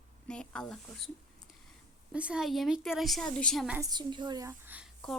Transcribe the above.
Ne, Allah korusun. Mesela yemekler aşağı düşemez çünkü oraya.